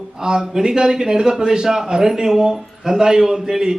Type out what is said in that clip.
ಆ ಗಣಿಗಾರಿಕೆ ನಡೆದ ಪ್ರದೇಶ ಅರಣ್ಯವೋ ಕಂದಾಯವೋ ಅಂತೇಳಿ.